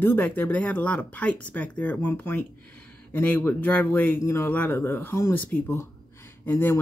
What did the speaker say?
Do back there, but they had a lot of pipes back there at one point, and they would drive away, you know, a lot of the homeless people. And then when